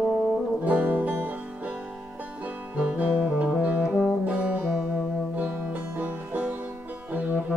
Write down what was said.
(no speech)